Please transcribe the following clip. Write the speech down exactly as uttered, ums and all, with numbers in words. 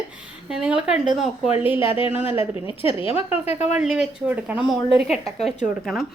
നിങ്ങൾ കണ്ട് നോക്കൂ, വള്ളി ഇല്ലാതെയാണ് നല്ലത്. പിന്നെ ചെറിയ മക്കൾക്കൊക്കെ വള്ളി വെച്ച് കൊടുക്കണം, മുകളിലൊരു കെട്ടൊക്കെ വെച്ച് കൊടുക്കണം.